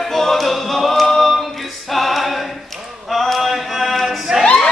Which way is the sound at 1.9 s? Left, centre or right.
Centre.